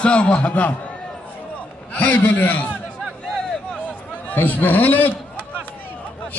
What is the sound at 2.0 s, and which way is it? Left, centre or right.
Speech, left.